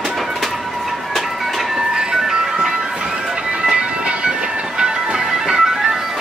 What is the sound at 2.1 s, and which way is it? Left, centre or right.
Music, centre.